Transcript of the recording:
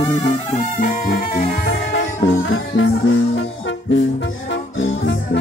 (no speech)